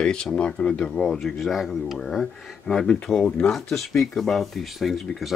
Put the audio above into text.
States. I'm not going to divulge exactly where. And I've been told not to speak about these things because